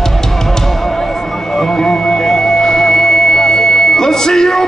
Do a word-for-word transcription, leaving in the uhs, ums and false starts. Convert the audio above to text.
Let's see you.